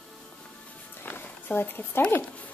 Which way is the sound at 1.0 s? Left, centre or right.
Left.